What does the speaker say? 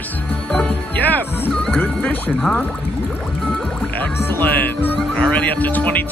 Yes! Good fishing, huh? Excellent. Already up to 22.